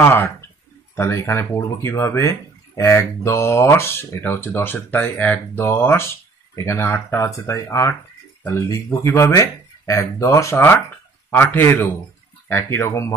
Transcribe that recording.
8। তাহলে এখানে পড়বো কিভাবে? 1 10, এটা হচ্ছে 10-এর তাই 1 10, এখানে 8টা আছে তাই 8। তাহলে লিখবো কিভাবে? 1 10 8 18। একই রকম।